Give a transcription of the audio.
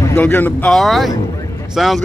You gonna get in the, all right. Sounds good.